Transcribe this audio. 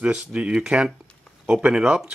You can't open it up.